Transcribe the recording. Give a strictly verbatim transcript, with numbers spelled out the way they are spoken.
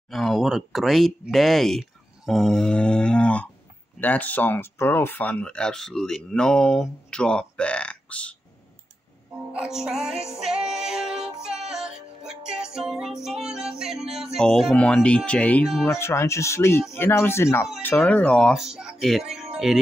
Oh, what a great day. Oh, that song's pearl fun with absolutely no drawbacks. I try to say I'm fine, but there's no room for nothing else. Oh, come on, D J, we are trying to sleep. Enough is enough. Turn it off. It, it.